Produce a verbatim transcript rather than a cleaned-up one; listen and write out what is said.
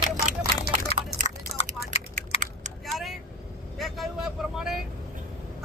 એ માટે મારી આપણે મને શુભેચ્છાઓ પાઠવી. ત્યારે મેં કહ્યું એ પ્રમાણે.